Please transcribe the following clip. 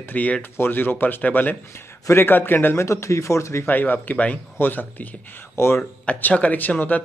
3840 पर स्टेबल है, फिर एक आध कैंडल में तो 3435 आपकी बाइंग हो सकती है। और अच्छा करेक्शन होता है।